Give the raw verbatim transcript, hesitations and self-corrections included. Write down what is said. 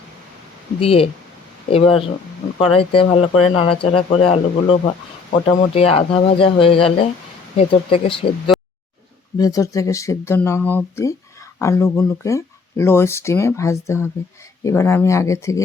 দিয়ে এবার কড়াইতে ভালো করে নাড়াচাড়া করে আলুগুলো মোটামুটি আধা ভাজা হয়ে গেলে ভেতর থেকে সেদ্ধ ভেতর থেকে সেদ্ধ না হওয়া অবধি আলুগুলোকে লো স্টিমে ভাজতে হবে। এবার আমি আগে থেকে।